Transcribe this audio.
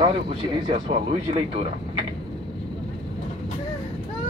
Utilize a sua luz de leitura.